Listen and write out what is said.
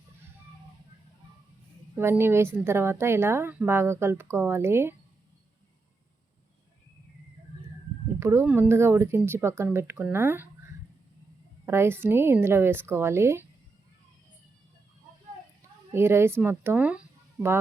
ఇవన్నీ వేసిన తర్వాత ఇలా బాగా కలుపుకోవాలి. ఇప్పుడు ముందుగా ఉడికించి పక్కన పెట్టుకున్న రైస్ని ఇందులో వేసుకోవాలి. ఈ రైస్ మొత్తం బాగా.